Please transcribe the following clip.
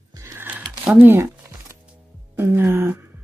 Вони